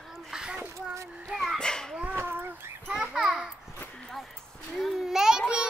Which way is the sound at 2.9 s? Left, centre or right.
Centre.